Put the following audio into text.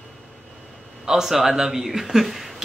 Also, I love you.